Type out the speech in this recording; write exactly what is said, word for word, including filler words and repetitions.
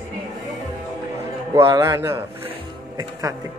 Guarana. Estate.